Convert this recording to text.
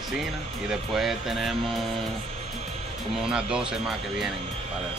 Y después tenemos como unas 12 más que vienen para